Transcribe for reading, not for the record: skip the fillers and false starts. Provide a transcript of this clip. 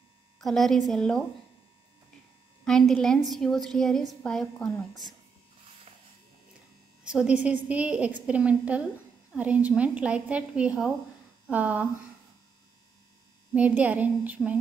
Color is yellow, and the lens used here is biconvex. So this is the experimental arrangement. Like that we have made the arrangement.